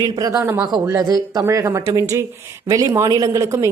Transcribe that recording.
பிரதானமாக உள்ளது. தமிழகம் மட்டுமின்றி வெளி மாநிலங்களுக்கும்.